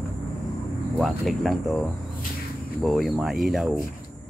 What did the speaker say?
One click lang to. Buo yung mga ilaw.